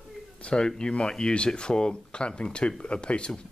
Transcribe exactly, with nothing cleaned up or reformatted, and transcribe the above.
So you might use it for clamping to a piece of